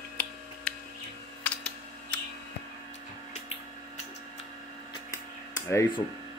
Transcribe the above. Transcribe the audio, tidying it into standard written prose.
É isso.